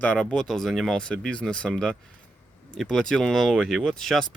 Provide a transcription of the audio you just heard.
Работал, занимался бизнесом, да, и платил налоги. Вот сейчас.